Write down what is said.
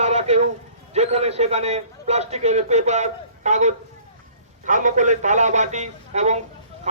কেউ যেখানে সেখানে প্লাস্টিকের পেপার, কাগজ, থার্মোকলের থালা বাটি এবং।